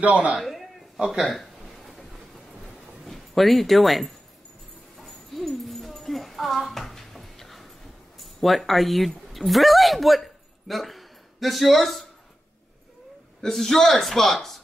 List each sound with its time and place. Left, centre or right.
0.0 s a man's voice: right
0.4 s a sound: centre
0.9 s speech: centre
1.8 s train: centre
3.1 s speech: centre
4.9 s a sound: centre
8.2 s speech: centre
13.4 s speech: centre